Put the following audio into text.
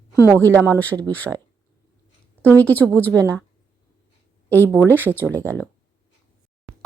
মহিলা মানুষের বিষয়, তুমি কিছু বুঝবে না। এই বলে সে চলে গেল।